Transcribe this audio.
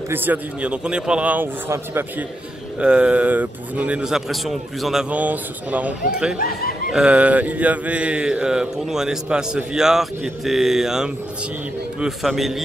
Plaisir d'y venir. Donc on y parlera, on vous fera un petit papier pour vous donner nos impressions plus en avance sur ce qu'on a rencontré. Il y avait pour nous un espace VR qui était un petit peu famélique.